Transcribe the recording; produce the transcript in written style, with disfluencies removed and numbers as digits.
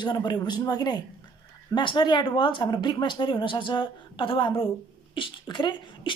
गर्नु पऱ्यो, बुझ्नुभयो कि नै? म्यासनरी एट वाल्स हाम्रो ब्रिक म्यासनरी हुनसक्छ अथवा हाम्रो के अरे।